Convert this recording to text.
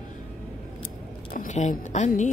Okay, I need.